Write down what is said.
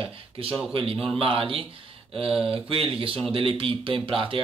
che sono quelli normali, quelli che sono delle pippe in pratica.